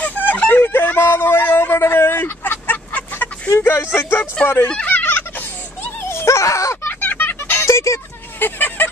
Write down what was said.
He came all the way over to me. You guys think that's funny? Ah! Take it.